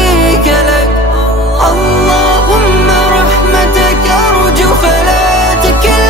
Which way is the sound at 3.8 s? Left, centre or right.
Centre.